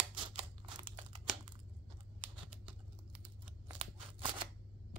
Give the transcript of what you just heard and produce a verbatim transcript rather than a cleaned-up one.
(no speech)